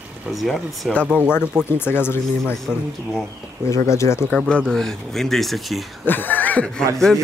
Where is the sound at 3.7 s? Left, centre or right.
Left.